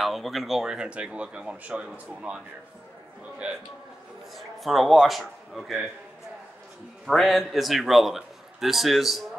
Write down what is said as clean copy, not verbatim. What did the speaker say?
Now, we're going to go over here and take a look, and I want to show you what's going on here. Okay. For a washer, okay. Brand is irrelevant. This is